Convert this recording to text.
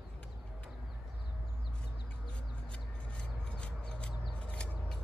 (no speech)